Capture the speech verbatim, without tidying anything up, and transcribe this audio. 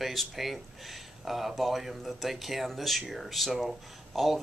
Face paint uh, volume that they can this year. So all of